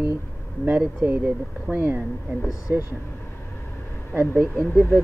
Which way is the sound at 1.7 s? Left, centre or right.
Right.